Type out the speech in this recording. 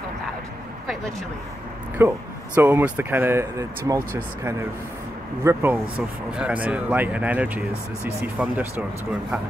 Cloud, quite literally. Cool. So almost the kind of the tumultuous kind of ripples of kind of light and energy as you see thunderstorms going past.